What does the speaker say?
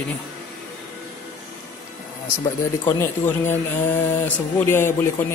Ni. Sebab dia ada connect terus dengan servo, dia boleh connect.